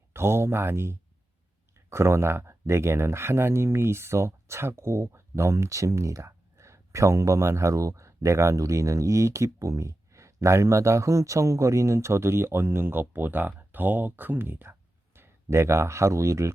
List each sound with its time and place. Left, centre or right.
0.1 s speech: right